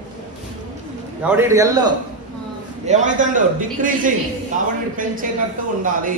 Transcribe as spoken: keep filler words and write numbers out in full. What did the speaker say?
ఎవడి L ఏమైతుండో decreasing కాబట్టి వీడు పెంచేటట్టు ఉండాలి.